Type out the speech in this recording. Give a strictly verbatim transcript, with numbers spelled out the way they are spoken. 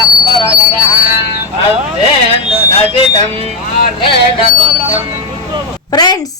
Friends.